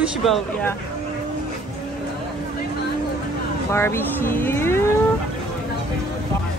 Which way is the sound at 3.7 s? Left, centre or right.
Centre.